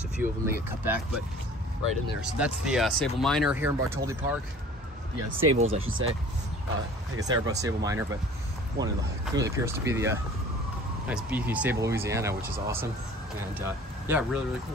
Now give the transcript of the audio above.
A few of them, they get cut back, but right in there. So that's the Sabal Minor here in Bartholdi Park. Yeah, Sables, I should say. I guess they're both Sabal Minor, but one of them clearly appears to be the nice beefy Sabal Louisiana, which is awesome. And yeah, really, really cool.